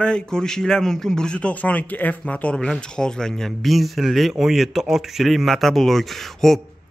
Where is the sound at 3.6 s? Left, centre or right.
Centre.